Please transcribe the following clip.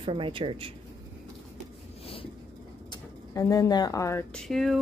For my church. And then there are two